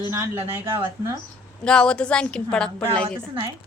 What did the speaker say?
अजून आणला नाही गावातनं. गावातच आणखीन पडाक पडलाय तिथं. गावातच नाही.